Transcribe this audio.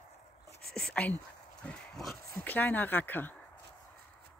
Es ist ein kleiner Racker.